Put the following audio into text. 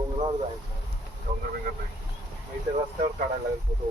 डोंगरावर जायचं. डोंगर बिंगर नाही. मग इथे रस्त्यावर काढायला लागेल फोटो.